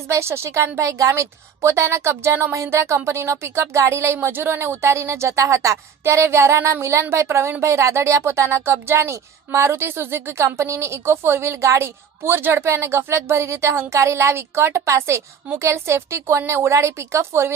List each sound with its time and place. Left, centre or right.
0.1 s speech: right